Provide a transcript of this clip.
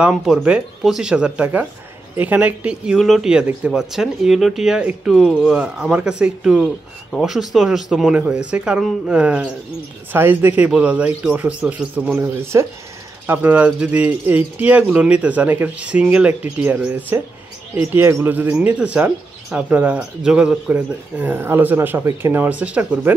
দাম পড়বে 25,000 টাকা। এখানে একটি ইউলোটিয়া দেখতে পাচ্ছেন। ইউলোটিয়া একটু আমার কাছে একটু অসুস্থ অসুস্থ মনে হয়েছে, কারণ সাইজ দেখেই বোঝা যায় একটু অসুস্থ অসুস্থ মনে হয়েছে। আপনারা যদি এই টিয়াগুলো নিতে চান, এখানে সিঙ্গেল একটি টিয়া রয়েছে, এই টিয়াগুলো যদি নিতে চান আপনারা যোগাযোগ করে আলোচনা সাপেক্ষে নেওয়ার চেষ্টা করবেন।